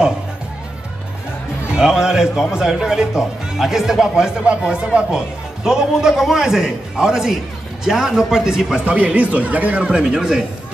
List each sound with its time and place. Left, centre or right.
1.7 s speech: centre
8.8 s speech: right